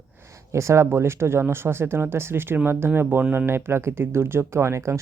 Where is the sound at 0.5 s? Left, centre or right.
Right.